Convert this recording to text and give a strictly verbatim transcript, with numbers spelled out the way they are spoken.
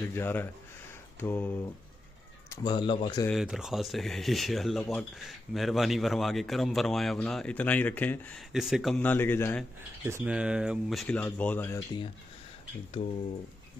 जा रहा है। तो बस अल्लाह पाक से दरख्वास्त है कि अल्लाह पाक मेहरबानी फरमा के करम फरमाएँ अपना, इतना ही रखें, इससे कम ना लेके जाएँ, इसमें मुश्किलात बहुत आ जाती हैं। तो।